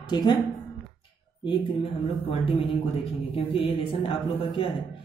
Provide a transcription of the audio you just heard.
ठीक है, एक दिन में हम लोग 20 मीनिंग को देखेंगे, क्योंकि ये लेसन आप लोग का क्या है?